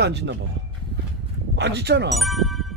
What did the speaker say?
안 짖나 봐봐. 안 짖잖아.